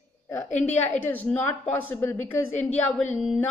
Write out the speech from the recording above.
India, it is not possible, because India will